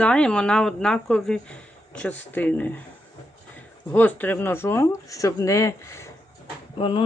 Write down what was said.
Нарізаємо на однакові частини. Гострим ножом, щоб не воно.